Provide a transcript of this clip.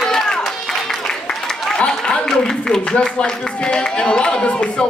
I know you feel just like this, Cam, and a lot of this was so